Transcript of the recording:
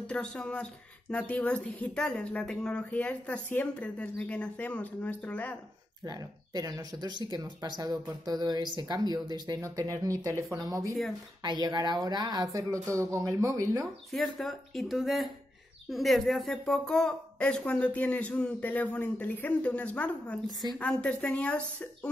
Nosotros somos nativos digitales, la tecnología está siempre desde que nacemos a nuestro lado. Claro, pero nosotros sí que hemos pasado por todo ese cambio, desde no tener ni teléfono móvil a llegar ahora a hacerlo todo con el móvil, ¿no? Cierto, y tú desde hace poco es cuando tienes un teléfono inteligente, un smartphone. Sí. Antes tenías